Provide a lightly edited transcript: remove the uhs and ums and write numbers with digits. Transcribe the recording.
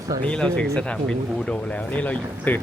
นี่เราถึงสนามบินบูโดแล้ว นี่เราตื่น